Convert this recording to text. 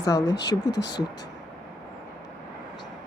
Сказали, що буде суд.